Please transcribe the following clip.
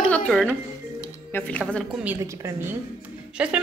Noturno. Meu filho tá fazendo comida aqui pra mim. Já experimentei.